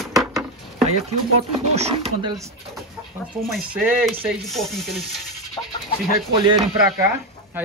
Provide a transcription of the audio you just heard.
Aí aqui eu boto um buchinho quando for mais 6, 6 e pouquinho que eles se recolherem pra cá. Aí